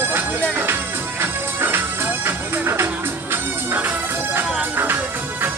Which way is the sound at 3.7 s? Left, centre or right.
Right.